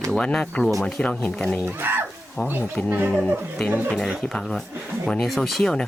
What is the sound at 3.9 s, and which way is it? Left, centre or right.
Speech, centre.